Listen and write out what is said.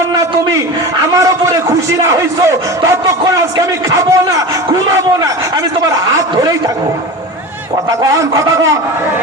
না তুমি আমার উপরে খুশি না হইছো, ততক্ষণ আজকে আমি খাবো না, ঘুমাবো না, আমি তোমার হাত ধরেই থাকবো। কথা কন, কথা কন।